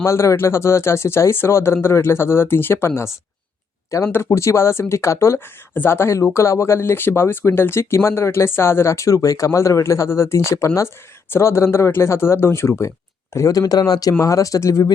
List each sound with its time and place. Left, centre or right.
0.0 s speech: left